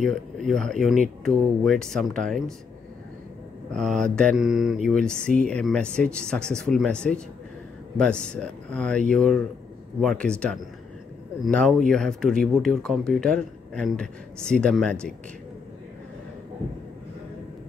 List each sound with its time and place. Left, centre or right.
0.0 s speech: centre
3.7 s speech: centre